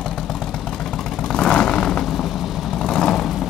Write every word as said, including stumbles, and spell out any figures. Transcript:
(no speech)